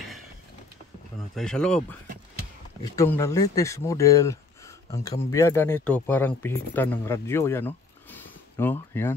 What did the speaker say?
Ano tayo sa loob? Itong na latest model, ang kambyada nito parang pihikta ng radyo, yan, no? No, yan.